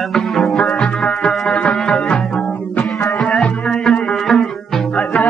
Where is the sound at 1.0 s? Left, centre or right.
Centre.